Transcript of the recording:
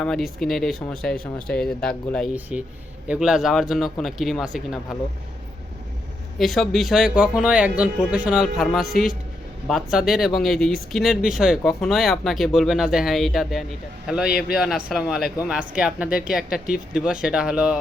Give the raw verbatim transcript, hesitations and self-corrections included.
আমার স্কিনের এই সমস্যা, এই সমস্যা, এই যে দাগগুলা ইসি, এগুলা যাওয়ার জন্য কোনো ক্রিম আছে কিনা ভালো। এসব বিষয়ে কখনোই একজন প্রফেশনাল ফার্মাসিস্ট বাচ্চাদের এবং এই যে স্কিনের বিষয়ে কখনোই আপনাকে বলবে না যে হ্যাঁ এটা দেন এটা। হ্যালো এভরিওয়ান, আসসালামু আলাইকুম। আজকে আপনাদেরকে একটা টিপস দিব, সেটা হলো।